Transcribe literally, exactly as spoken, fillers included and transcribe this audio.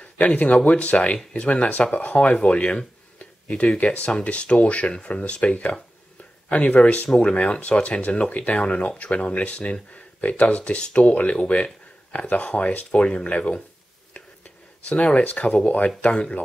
The only thing I would say is when that's up at high volume, you do get some distortion from the speaker. Only a very small amount, so I tend to knock it down a notch when I'm listening, but it does distort a little bit at the highest volume level. So now let's cover what I don't like.